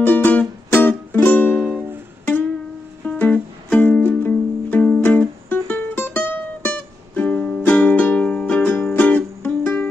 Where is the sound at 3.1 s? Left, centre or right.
Left.